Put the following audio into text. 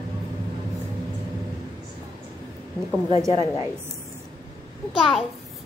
Ini pembelajaran, guys. Guys.